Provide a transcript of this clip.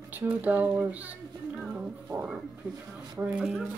$2 for a picture frame.